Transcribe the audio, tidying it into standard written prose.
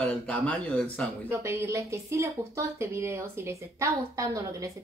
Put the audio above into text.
Para el tamaño del sándwich. Quiero pedirles que si les gustó este video, si les está gustando lo que les